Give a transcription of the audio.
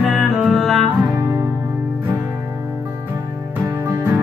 And alone.